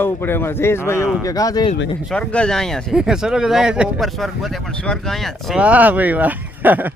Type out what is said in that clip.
આવવું પડે અમારે જયેશભાઈ એવું કે કા જયેશભાઈ? સ્વર્ગ જ અહીંયા છે. સ્વર્ગ જ અહીંયા છે. લોકો ઉપર સ્વર્ગ ગોતે પણ સ્વર્ગ અહીંયા જ છે. વાહ ભાઈ વાહ.